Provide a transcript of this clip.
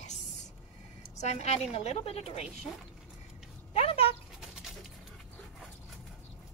Yes. So I'm adding a little bit of duration. Down and back.